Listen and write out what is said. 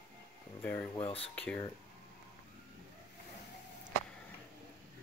Very well secured.